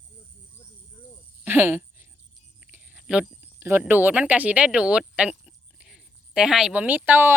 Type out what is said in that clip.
รถดูดมันก็สิได้ดูด แต่ไฮ่บ่มีตอ